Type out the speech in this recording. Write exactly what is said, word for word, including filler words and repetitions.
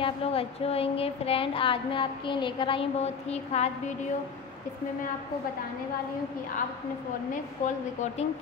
आप लोग अच्छे होंगे। फ्रेंड, आज मैं आपके लिए लेकर आई हूँ बहुत ही ख़ास वीडियो। इसमें मैं आपको बताने वाली हूँ कि आप अपने फ़ोन में कॉल रिकॉर्डिंग।